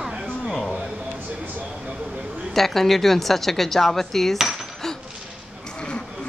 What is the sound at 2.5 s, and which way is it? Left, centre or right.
A woman's voice, centre.